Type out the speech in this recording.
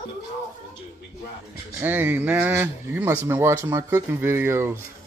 Hey, nah, you must have been watching my cooking videos.